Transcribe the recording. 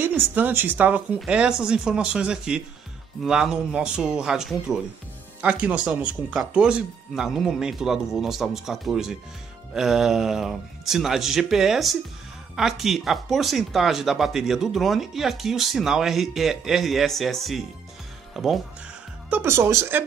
Instante estava com essas informações aqui lá no nosso rádio controle. Aqui nós estamos com 14, no momento lá do voo nós estávamos com 14 sinais de GPS. Aqui a porcentagem da bateria do drone e aqui o sinal RSSI, tá bom? Então, pessoal, isso é